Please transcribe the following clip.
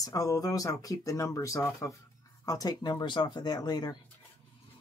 Although those I'll keep the numbers off of. I'll take numbers off of that later.